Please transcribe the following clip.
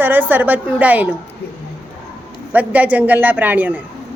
સરસ શરબત પીવડાયેલું બધા જંગલના પ્રાણીઓને.